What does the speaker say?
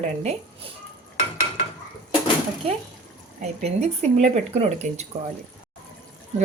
చూడండి. ఓకే, అయిపోయింది. సిమ్లో పెట్టుకుని ఉడికించుకోవాలి.